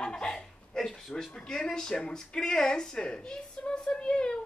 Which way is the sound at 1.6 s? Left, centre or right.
Centre.